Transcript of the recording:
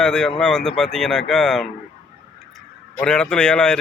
இதுகள்லாம் வந்து பார்த்தீங்கன்னாக்கா ஒரு இடத்துல 7000.